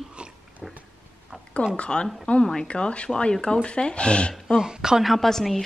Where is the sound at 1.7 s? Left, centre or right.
Left.